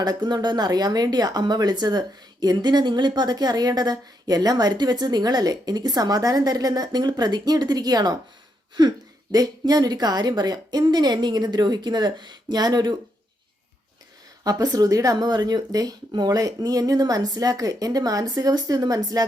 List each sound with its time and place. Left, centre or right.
0.0 s speech: right
14.4 s speech: right